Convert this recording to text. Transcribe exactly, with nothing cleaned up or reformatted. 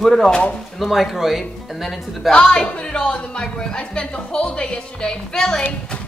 Put it all in the microwave and then into the bathtub. I put it all in the microwave. I spent the whole day yesterday filling